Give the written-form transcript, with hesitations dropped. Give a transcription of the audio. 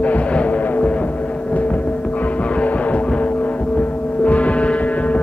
(no speech)